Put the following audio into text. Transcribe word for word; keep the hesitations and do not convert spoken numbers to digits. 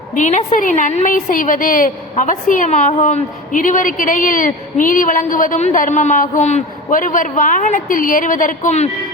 தினசரி நன்மை செய்வது அவசியமாகும். இருவருக்கிடையில் நீதி வழங்குவதும் தர்மமாகும். ஒருவர் வாகனத்தில் ஏறுவதற்கும்.